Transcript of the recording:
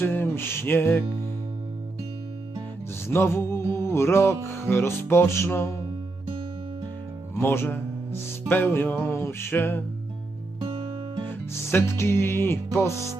Śnieg. Znowu rok rozpoczną, może spełnią się setki.